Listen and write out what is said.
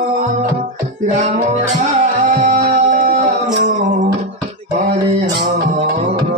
Ram Ram Hare Hare.